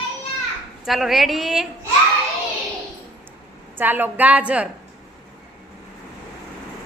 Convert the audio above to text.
ચાલો, રેડી? ચાલો, ગાજર.